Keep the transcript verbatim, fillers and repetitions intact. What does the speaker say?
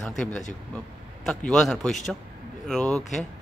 상태입니다. 지금 딱 유관선 보이시죠? 이렇게.